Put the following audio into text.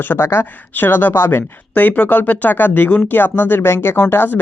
টাকা সেটা তো পাবেন। তো এই প্রকল্পের টাকা দ্বিগুণ কি আপনাদের ব্যাংক অ্যাকাউন্টে আসবে?